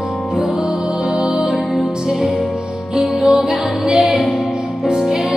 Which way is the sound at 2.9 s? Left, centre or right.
Centre.